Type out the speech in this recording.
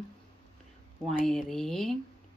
Wiring.